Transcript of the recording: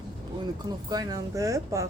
Bu knopka ilədir. Bağ.